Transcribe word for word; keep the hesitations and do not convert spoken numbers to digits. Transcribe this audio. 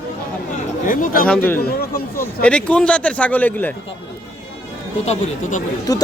আলহামদুলিল্লাহ। এটা কোন জাতের ছাগল এগুলো? তোতাপুরি, তোতাপুরি।